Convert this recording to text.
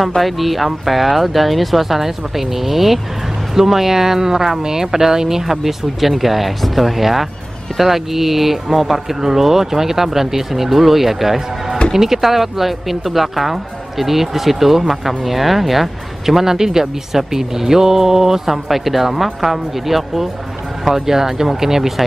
Sampai di Ampel dan ini suasananya seperti ini. Lumayan rame padahal ini habis hujan guys. Tuh ya. Kita lagi mau parkir dulu, cuman kita berhenti sini dulu ya guys. Ini kita lewat pintu belakang. Jadi di situ makamnya ya. Cuman nanti nggak bisa video sampai ke dalam makam. Jadi aku kalau jalan aja mungkin ya bisa.